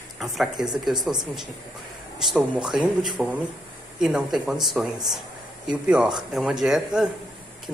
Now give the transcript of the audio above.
A fraqueza que eu estou sentindo. Estou morrendo de fome e não tem condições. E o pior, é uma dieta que